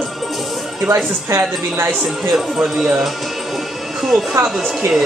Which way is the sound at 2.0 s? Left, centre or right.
Centre.